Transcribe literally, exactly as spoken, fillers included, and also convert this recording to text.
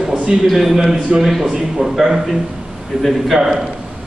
Possibile una missione così importante e delicata.